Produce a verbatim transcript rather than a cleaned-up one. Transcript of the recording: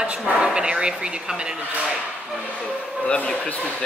Much more open area for you to come in and enjoy. Wonderful. I love your Christmas.